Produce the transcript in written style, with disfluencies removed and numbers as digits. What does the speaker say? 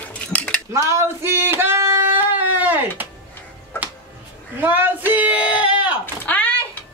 मौसी गए, मौसी। आय।